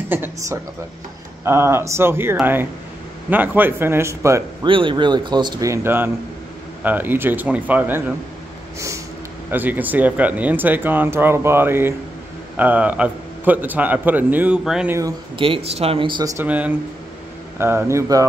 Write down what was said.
Sorry about that. So here, I not quite finished, but really, really close to being done, EJ25 engine. As you can see, I've gotten the intake on, throttle body. I've put I put a new, brand new Gates timing system in, new belt.